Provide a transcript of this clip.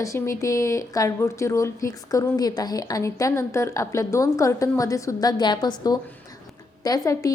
अशी मी ते कार्डबोर्डचे role fix करून घेत आहे. आणि त्यानंतर आपल्या दोन कर्टनमध्ये सुद्धा गॅप असतो, त्यासाठी.